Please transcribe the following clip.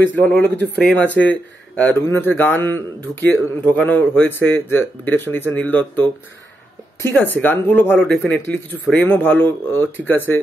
ভালো ভালো কিছু ফ্রেম আছে, রবীন্দ্রনাথের গান ঢোকানো হয়েছে, যে ডিরেকশন দিয়েছে নীল দত্ত, ঠিক আছে, গানগুলো ভালো ডেফিনেটলি, কিছু ফ্রেমও ভালো, ঠিক আছে।